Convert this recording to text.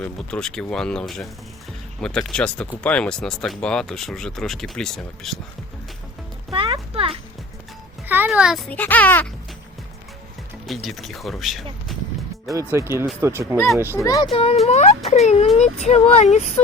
Бо трошки ванна вже. Ми так часто купаємось, нас так багато, що вже трошки пліснява пішла. Папа хороший. І дітки хороші. Дивіться, який листочок ми знайшли. Да, он мокрый, но ничего, не.